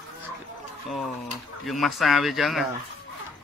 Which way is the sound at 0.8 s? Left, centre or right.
Centre.